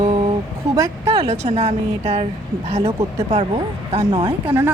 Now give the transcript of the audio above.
খুব একটা আলোচনা আমি এটার ভালো করতে পারবো তা নয়, কেননা।